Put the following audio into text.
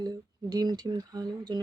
ডিম টিম খাওয়ালো, ওই জন্য।